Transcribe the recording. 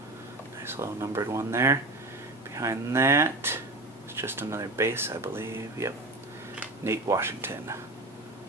Nice little numbered one there. Behind that is just another base, I believe. Yep. Nate Washington.